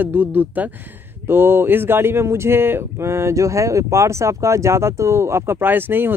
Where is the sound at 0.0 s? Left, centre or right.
Right.